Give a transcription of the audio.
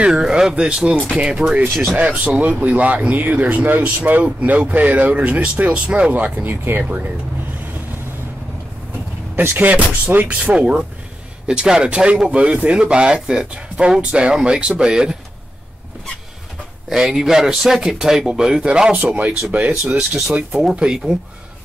Of this little camper is just absolutely like new. There's no smoke, no pet odors, and it still smells like a new camper in here. This camper sleeps four. It's got a table booth in the back that folds down, makes a bed. And you've got a second table booth that also makes a bed, so this can sleep four people.